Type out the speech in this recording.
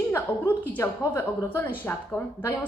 Zimne ogródki działkowe ogrodzone siatką dają